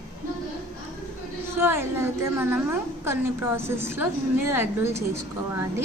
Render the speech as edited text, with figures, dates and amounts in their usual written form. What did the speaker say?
So ఇలా అయితే మనము కొన్ని ప్రాసెస్లో ఇన్ని లడ్డూలు చేసుకోవాలి.